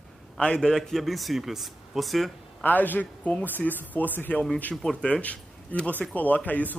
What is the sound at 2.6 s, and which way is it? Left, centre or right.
A man's voice, left.